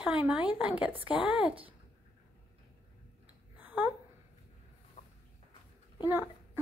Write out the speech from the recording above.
Time either and get scared. No? You're not.